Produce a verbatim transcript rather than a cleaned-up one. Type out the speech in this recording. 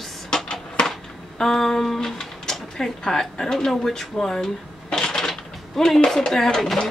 Um, a paint pot. I don't know which one. I want to use something I haven't used.